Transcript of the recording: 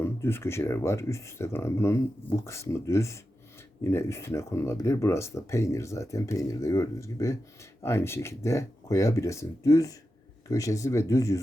Düz köşeleri var. Üst üste konan bunun bu kısmı düz. Yine üstüne konulabilir. Burası da peynir zaten. Peynir de gördüğünüz gibi aynı şekilde koyabilirsiniz. Düz köşesi ve düz yüzü.